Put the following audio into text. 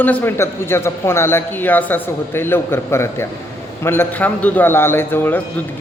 2च मिनिटात पूजाचा फोन आला की असं असं होतंय, लवकर परत या. म्हणलं थांब, दूधवाला आलाय जवळच, दूध.